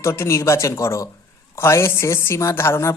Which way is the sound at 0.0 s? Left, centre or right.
Left.